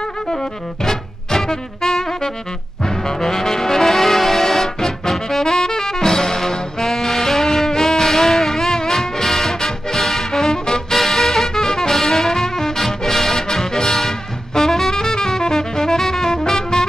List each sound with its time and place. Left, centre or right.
0.3 s music: centre
2.8 s brass instrument: centre
11.0 s music: centre